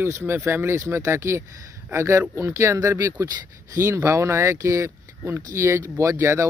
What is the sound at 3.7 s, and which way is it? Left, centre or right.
Speech, right.